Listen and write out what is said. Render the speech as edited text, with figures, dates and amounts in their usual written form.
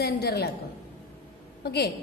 സെന്ററിലാക്കുന്നു. Okay.